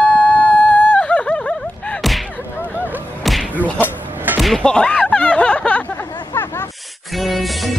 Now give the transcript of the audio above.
일로 와. 일로 와.